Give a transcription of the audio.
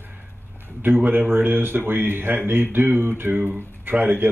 Do whatever it is that we need do to try to get.